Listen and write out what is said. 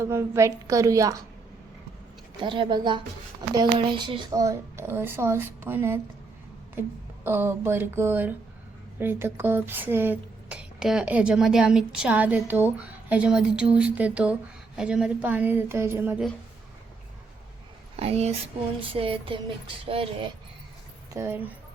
Weight करूया. तर हे बघा, आपल्याकडे असे सॉस पण आहेत, ते बर्गर, इथं कप्स आहेत. त्या ह्याच्यामध्ये आम्ही चहा देतो, ह्याच्यामध्ये ज्यूस देतो, ह्याच्यामध्ये पाणी देतो, ह्याच्यामध्ये आणि हे स्पून्स आहेत, हे मिक्सर आहे. तर.